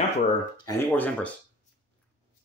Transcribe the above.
Emperor and he orders Empress.